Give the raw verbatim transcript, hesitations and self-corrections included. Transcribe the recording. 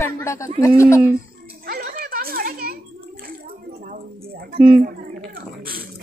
ಹ್ಮ್ ಹ್ಮ್.